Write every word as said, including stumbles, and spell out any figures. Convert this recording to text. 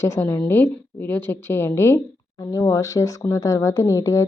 చేశానండి. Video check చేయండి. అన్నీ వాష్ చేసుకున్న తర్వాత నీట్గా.